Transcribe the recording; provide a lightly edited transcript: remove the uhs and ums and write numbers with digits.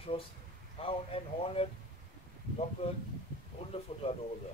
Schuss H&N Hornet Doppel Hundefutterdose.